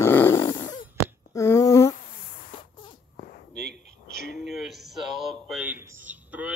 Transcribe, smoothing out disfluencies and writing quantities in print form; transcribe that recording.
Nick Jr. celebrates.